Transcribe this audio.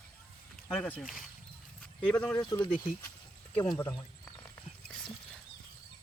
আর কাছে এই বাদামটা তুলে দেখি কেমন বাদাম হয়।